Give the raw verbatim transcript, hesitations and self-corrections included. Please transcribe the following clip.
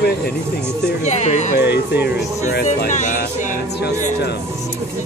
Wear anything. You see her in a streetwear, you see her in a dress like that, and it's just um.